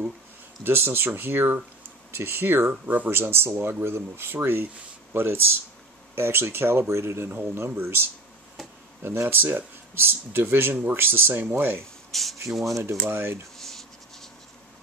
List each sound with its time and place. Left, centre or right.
0.7 s speech: right
2.7 s speech: right
3.1 s speech: right
7.7 s speech: right
12.1 s speech: centre
13.0 s speech: right
13.6 s writing: centre